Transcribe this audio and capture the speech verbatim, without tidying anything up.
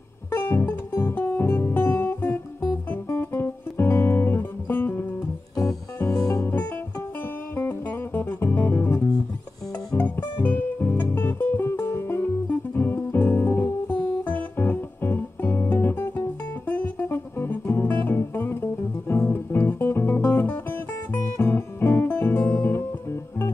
(no speech)